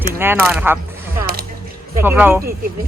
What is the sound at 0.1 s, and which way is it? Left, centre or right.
Speech, centre.